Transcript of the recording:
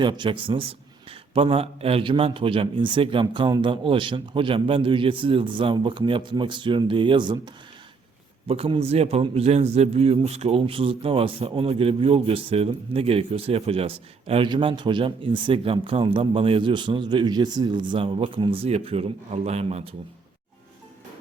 Yapacaksınız? Bana Ercüment Hocam Instagram kanalından ulaşın. Hocam ben de ücretsiz yıldızname bakımı yaptırmak istiyorum diye yazın. Bakımınızı yapalım. Üzerinizde büyü, muska, olumsuzluk ne varsa ona göre bir yol gösterelim. Ne gerekiyorsa yapacağız. Ercüment Hocam Instagram kanalından bana yazıyorsunuz ve ücretsiz yıldızname bakımınızı yapıyorum. Allah'a emanet olun.